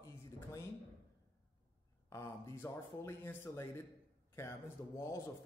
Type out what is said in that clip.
Easy to clean. These are fully insulated cabins. The walls are